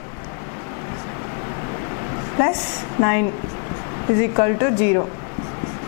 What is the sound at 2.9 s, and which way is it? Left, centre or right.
A woman's voice, centre.